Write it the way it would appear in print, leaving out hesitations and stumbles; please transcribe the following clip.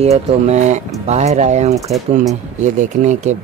है तो मैं बाहर आया हूँ खेतों में ये देखने के।